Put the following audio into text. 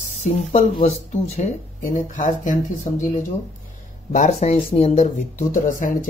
Simple વસ્તુ છે, એને ખાસ ધ્યાનથી સમજી લેજો. 12 સાયન્સની અંદર વિદ્યુત રસાયણ.